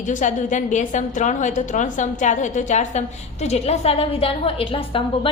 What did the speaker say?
બીજું સાદું વિધાન બે સ્તંભ, ત્રણ હોય તો ત્રણ સ્તંભ, ચાર હોય તો ચાર સ્તંભ. તો જેટલા સાદા વિધાન હોય એટલા સ્તંભ.